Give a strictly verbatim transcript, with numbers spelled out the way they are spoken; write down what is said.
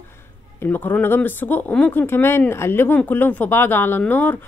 المكرونه جنب السجق، وممكن كمان نقلبهم كلهم في بعض على النار.